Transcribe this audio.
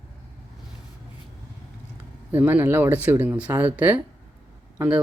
இது மாதிரி நல்லா உடச்சி விடுங்க சாதத்தை. அந்த.